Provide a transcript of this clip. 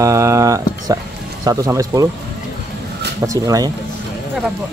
1 sampai 10 kasih nilainya. Berapa, Bu?